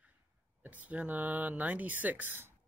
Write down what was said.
It's been 96.